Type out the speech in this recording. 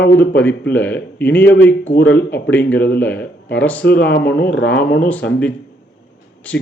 பதிப்பில் இனியவை கூறல் அப்படிங்கிறதுல பரசுராமனும் ராமனும் சந்திச்சு.